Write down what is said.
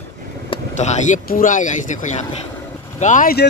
तो हाँ ये पूरा है गाइस, देखो यहाँ पे गाइस।